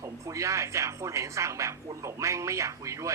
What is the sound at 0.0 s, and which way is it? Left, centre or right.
A man's voice, right.